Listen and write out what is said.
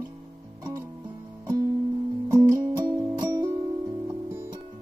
(no speech)